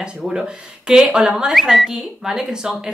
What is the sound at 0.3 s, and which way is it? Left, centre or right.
A woman's voice, centre.